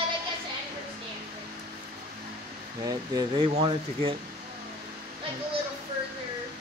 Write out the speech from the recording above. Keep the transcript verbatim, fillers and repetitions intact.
I guess I understand. That, that they wanted to get Like a little further.